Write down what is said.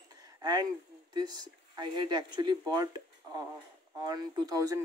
And this I had actually bought on 2000.